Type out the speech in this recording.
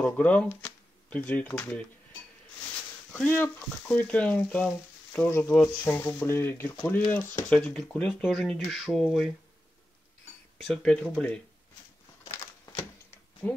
Грамм, 39 рублей. Хлеб какой-то там тоже 27 рублей. Геркулес. Кстати, Геркулес тоже не дешевый. 55 рублей. Ну,